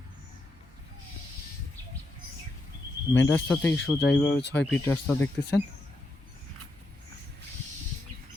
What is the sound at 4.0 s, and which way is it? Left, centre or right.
Speech, left.